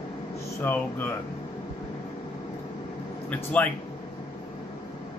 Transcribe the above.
So good. It's like